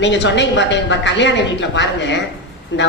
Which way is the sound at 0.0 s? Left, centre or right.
Left.